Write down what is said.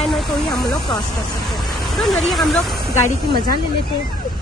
है तो ही हम लोग क्रॉस कर सकते हैं। Don't worry, हम लोग गाड़ी की मजा ले लेते हैं।